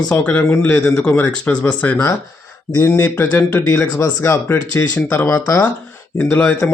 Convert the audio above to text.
సౌకర్యం కూడా లేదు ఎందుకో మరి ఎక్స్ప్రెస్ బస్ అయినా. దీన్ని ప్రజెంట్ డీలక్స్ బస్గా అప్గ్రేడ్ చేసిన తర్వాత ఇందులో అయితే.